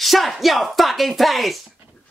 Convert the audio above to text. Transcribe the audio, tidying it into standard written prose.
Shut your fucking face!